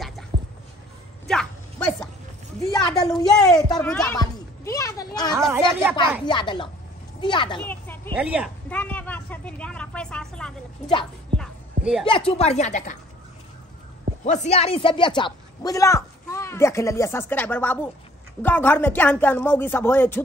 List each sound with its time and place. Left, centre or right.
1.2 s a sound: centre
3.2 s speech: centre
3.8 s speech: centre
4.2 s a sound: centre
5.5 s speech: centre
6.2 s speech: centre
7.6 s a sound: centre
8.2 s speech: centre
8.6 s a woman's voice: centre
11.3 s music: centre
12.0 s speech: left
14.2 s speech: left; by 20.2 s centre